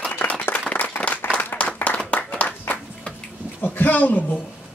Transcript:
Accountable.